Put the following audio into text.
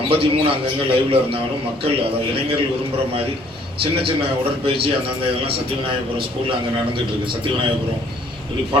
53 அங்கங்கே லைவில் இருந்தாலும் மக்கள், அதாவது இளைஞர்கள் விரும்புகிற மாதிரி சின்ன சின்ன உடற்பயிற்சி அந்தந்த இதெல்லாம் சத்தியவிநாயகபுரம் ஸ்கூலில் அங்கே நடந்துகிட்டு இருக்குது. சத்தியவிநாயகபுரம் இப்படி பல.